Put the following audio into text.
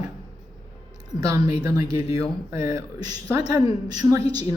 Dan meydana geliyor. Zaten şuna hiç